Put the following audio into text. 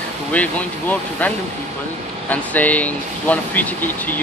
We're going to go up to random people and saying, do you want a free ticket to